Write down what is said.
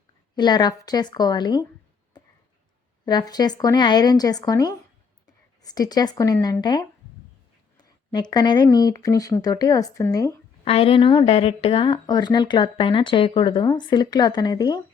ఇలా రఫ్ చేసుకోవాలి. రఫ్ చేసుకొని ఐరన్ చేసుకొని స్టిచ్ చేసుకునిందంటే నెక్ అనేది నీట్ ఫినిషింగ్ తోటి వస్తుంది. ఐరన్ డైరెక్ట్గా ఒరిజినల్ క్లాత్ పైన చేయకూడదు. సిల్క్ క్లాత్ అనేది.